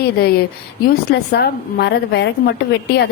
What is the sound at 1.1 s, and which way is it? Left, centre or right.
A woman's voice, left.